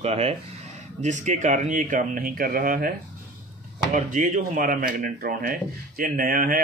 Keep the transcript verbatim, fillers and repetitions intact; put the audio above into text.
है, जिसके कारण ये काम नहीं कर रहा है। और ये जो हमारा मैग्नेट्रॉन है ये नया है।